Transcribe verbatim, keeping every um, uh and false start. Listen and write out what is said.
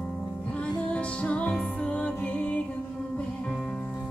Keine Chance zur Gegenwehr.